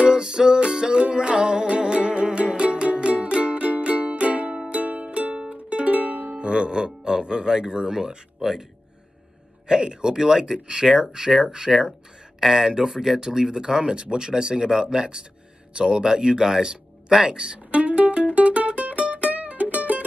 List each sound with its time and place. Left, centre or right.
0.2 s music: centre; by 5.0 s right
5.0 s music: right
5.9 s music: right
6.3 s music: right
7.9 s speech: right
8.4 s speech: centre
9.7 s speech: right
17.6 s music: right